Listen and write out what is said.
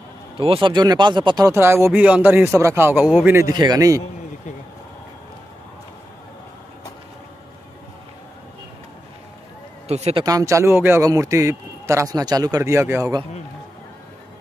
तो वो सब जो नेपाल से पत्थर उत्थर आया वो भी अंदर ही सब रखा होगा, वो भी नहीं दिखेगा। नहीं दिखेगा। तो उससे तो काम चालू हो गया होगा, मूर्ति तराशना चालू कर दिया गया होगा।